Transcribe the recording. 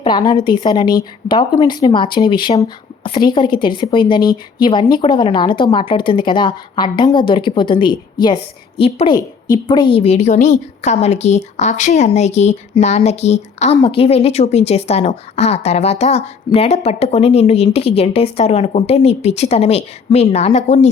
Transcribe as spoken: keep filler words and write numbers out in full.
ప్రాణాలు తీశానని, డాక్యుమెంట్స్ని మార్చిన విషయం శ్రీకర్కి తెలిసిపోయిందని, ఇవన్నీ కూడా వాళ్ళ నాన్నతో మాట్లాడుతుంది కదా, అడ్డంగా దొరికిపోతుంది. ఎస్, ఇప్పుడే ఇప్పుడే ఈ వీడియోని కమల్కి, అక్షయ్ అన్నయ్యకి, నాన్నకి, అమ్మకి వెళ్ళి చూపించేస్తాను. ఆ తర్వాత మెడ పట్టుకొని నిన్ను ఇంటికి గెంటేస్తారు అనుకుంటే నీ పిచ్చితనమే. మీ నాన్నకు నీ.